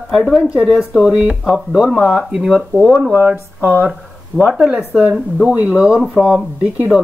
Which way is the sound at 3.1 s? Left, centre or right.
Right.